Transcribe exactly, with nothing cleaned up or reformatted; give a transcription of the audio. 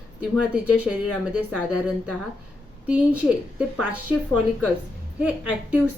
तेव्हा तिच्या शरीरामध्ये साधारणतः तीनशे ते पाचशे फॉलिकल्स हे ॲक्टिव्ह.